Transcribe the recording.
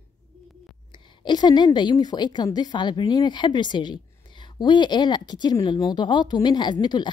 الفنان بيومي فؤاد كان ضيف على برنامج حبر سري، وقال كتير من الموضوعات ومنها أزمته.